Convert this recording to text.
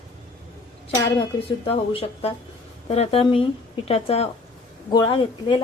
4 भाकरीसुद्धा होऊ शकतात. तर आता मी पिठाचा गोळा घेतलेला.